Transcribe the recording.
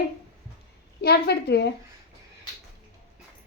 ఏడ పెడితే?